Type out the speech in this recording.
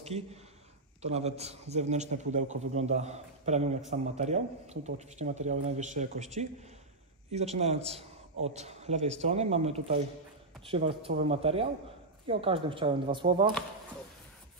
To nawet zewnętrzne pudełko wygląda premium jak sam materiał. Są to oczywiście materiały najwyższej jakości. I zaczynając od lewej strony mamy tutaj trzywarstwowy materiał i o każdym chciałem dwa słowa.